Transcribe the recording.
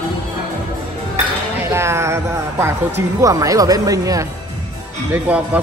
Này là quả số 9 của máy của bên mình nha. Đây có.